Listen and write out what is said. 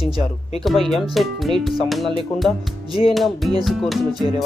ఇకపై ఎంసెట్, నీట్ సంబంధం లేకుండా జీఎన్ఎం, బీఎస్సీ కోర్సులు చేరే.